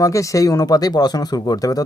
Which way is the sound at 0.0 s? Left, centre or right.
Left.